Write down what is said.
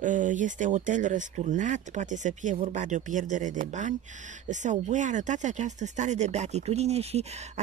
Este hotel răsturnat, poate să fie vorba de o pierdere de bani, sau voi arătați această stare de beatitudine și